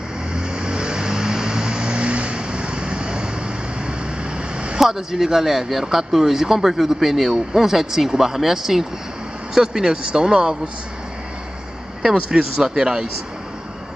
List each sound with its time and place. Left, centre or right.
0.3 s vehicle: centre
4.7 s speech: centre
12.0 s speech: centre